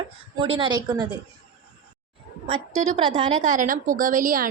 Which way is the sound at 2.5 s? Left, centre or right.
Right.